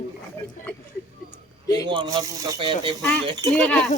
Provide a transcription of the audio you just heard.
ไม่ง่วงนะครับกาแฟเต็ม อ่ะ เลย นี่ค่ะ